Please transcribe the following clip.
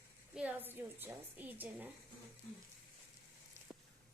Biraz yoğuracağız iyicene.